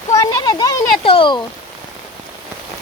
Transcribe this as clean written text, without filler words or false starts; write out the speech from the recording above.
কোনে রে দেই না তো।